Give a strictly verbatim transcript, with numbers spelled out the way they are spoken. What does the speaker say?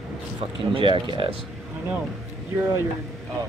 Fucking jackass. I know. You're, uh, you're. Oh.